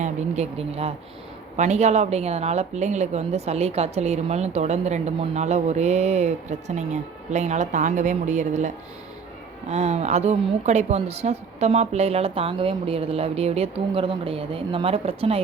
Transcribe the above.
அப்படின்னு கேட்குறீங்களா? பனிக்காலம் அப்படிங்கிறதுனால பிள்ளைங்களுக்கு வந்து சளி, காய்ச்சல், இருமல்னு தொடர்ந்து 2-3 நாளாக ஒரே பிரச்சனைங்க. பிள்ளைங்களால் தாங்கவே முடியறதில்ல. அதுவும் மூக்கடைப்பு வந்துருச்சுன்னா சுத்தமாக பிள்ளைகளால் தாங்கவே முடியறதில்ல. விடிய விடிய தூங்குறதும் கிடையாது. இந்த மாதிரி பிரச்சனை.